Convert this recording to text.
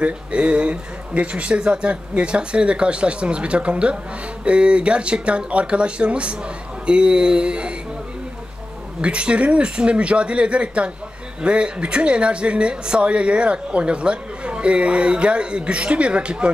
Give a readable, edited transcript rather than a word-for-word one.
Geçmişte zaten geçen sene de karşılaştığımız bir takımdı. Gerçekten arkadaşlarımız güçlerinin üstünde mücadele ederekten ve bütün enerjilerini sahaya yayarak oynadılar. Güçlü bir rakiple.